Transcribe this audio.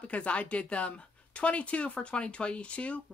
Because I did them 22 for 2022.